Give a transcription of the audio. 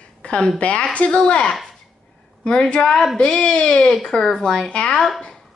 Come back to the left. We're going to draw a big curved line out.